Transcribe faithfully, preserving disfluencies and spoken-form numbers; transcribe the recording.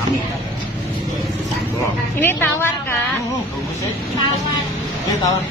Ini tawar, Kak. Oh, bagus ya. Tawar. Ini tawar.